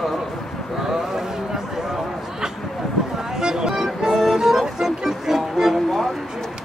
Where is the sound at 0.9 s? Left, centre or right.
Centre.